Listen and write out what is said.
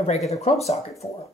a regular chrome socket for.